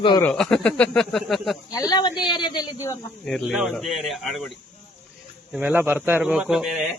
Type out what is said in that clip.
ಅವರು. ಎಲ್ಲ ಒಂದೇ ಏರಿಯಾದಲ್ಲಿ ಇದ್ದೀವಪ್ಪ. ಇರ್ಲಿ. ಒಂದೇ ಏರಿಯಾ ಆಡುಗೋಡಿ. ನೀವೆಲ್ಲ ಬರ್ತಾ ಇರ್ಬೇಕು. ಬೇರೆ.